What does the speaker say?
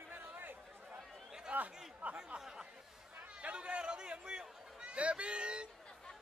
Primera vez. Aquí. ¿Qué tú crees, rodillas mío? ¡De mí!